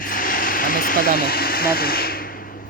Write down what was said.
A my spadamy na dół.